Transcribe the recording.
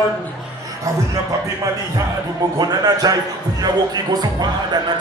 And we a papi Molly yard, we gonna na jive. We a walkie go so hard and a.